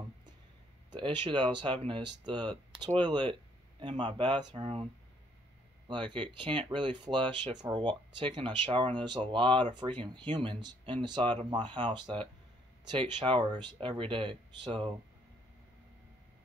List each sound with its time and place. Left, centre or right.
0.9 s speech: centre
5.9 s speech: centre